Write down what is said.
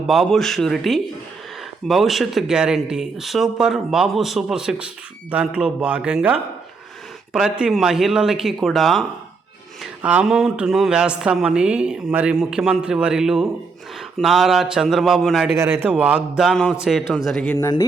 బాబు surety భవిష్యత్తు guarantee super బాబు super 6 దాంట్లో భాగంగా ప్రతి మహిళలకి కూడా అమౌంట్ను వేస్తామని మరి ముఖ్యమంత్రి వర్యులు నారా చంద్రబాబు నాయుడు గారు అయితే వాగ్దానం చేయటం జరిగిందండి.